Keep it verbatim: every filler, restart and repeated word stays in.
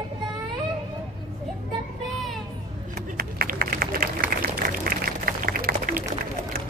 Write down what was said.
In the face.